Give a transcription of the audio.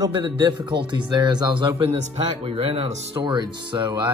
Little bit of difficulties there as I was opening this pack, we ran out of storage, so I